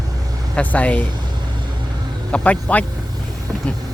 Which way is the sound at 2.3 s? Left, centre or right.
Centre.